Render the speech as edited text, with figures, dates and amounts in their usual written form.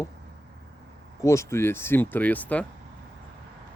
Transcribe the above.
Коштує 7300.